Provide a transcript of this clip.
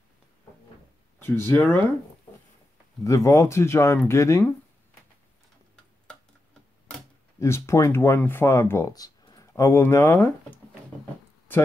To 0. The voltage I'm getting is 0.15 volts. I will now